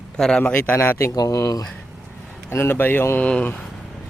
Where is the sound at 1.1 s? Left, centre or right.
Left.